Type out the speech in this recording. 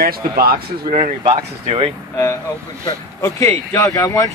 Match the boxes. We don't have any boxes, do we? Open. Okay, Doug, I want